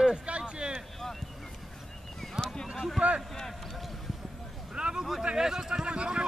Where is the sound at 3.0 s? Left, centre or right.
Right.